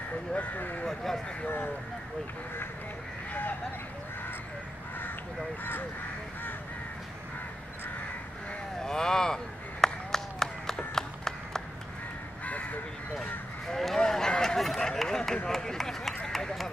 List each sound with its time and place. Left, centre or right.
0.3 s speech: left
0.8 s speech: centre
8.8 s a sound: centre
13.7 s a sound: centre
14.8 s run: centre
15.4 s speech: centre
16.3 s clip-clop: centre